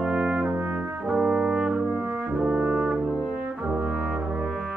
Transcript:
(no speech)